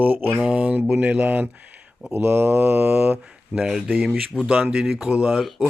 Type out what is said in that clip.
Anan bu ne lan? Ula neredeymiş bu dandinikolar?